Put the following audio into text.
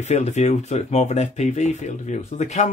Field of view, so it's more of an FPV field of view. So the